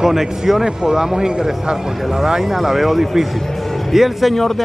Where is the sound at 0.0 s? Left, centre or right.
Centre.